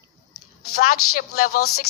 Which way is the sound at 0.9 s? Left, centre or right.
Left.